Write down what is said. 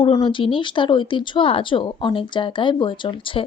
পুরনো জিনিস, তার ঐতিহ্য আজও অনেক জায়গায় বয়ে চলছে।